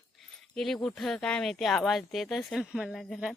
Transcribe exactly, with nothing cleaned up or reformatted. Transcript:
गेली कुठं काय माहिती, आवाज देत असेल मला घरात.